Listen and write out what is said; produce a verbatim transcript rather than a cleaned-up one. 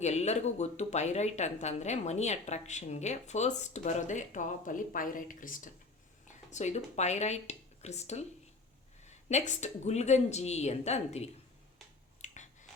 ಎಲ್ಲರಿಗೂ ಗೊತ್ತು, ಪೈರೈಟ್ ಅಂತಂದರೆ ಮನಿ ಅಟ್ರಾಕ್ಷನ್ಗೆ ಫಸ್ಟ್ ಬರೋದೇ ಟಾಪಲ್ಲಿ pyrite crystal. So ಇದು pyrite crystal. Next ಗುಲ್ಗಂಜಿ ಅಂತ ಅಂತೀವಿ.